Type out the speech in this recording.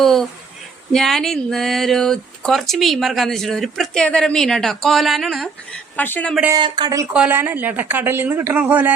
ഞാൻ ഇന്ന് ഒരു കുറച്ച് മീൻ മറക്കാന്ന് വെച്ചിട്ട് ഒരു പ്രത്യേകതരം മീനാട്ടോ, കോലാനാണ്. പക്ഷെ നമ്മുടെ കടൽ കോലാനല്ല കേട്ടോ, കടലിൽ നിന്ന് കിട്ടണ കോലാൻ.